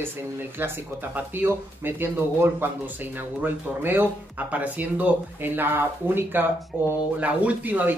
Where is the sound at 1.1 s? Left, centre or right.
Right.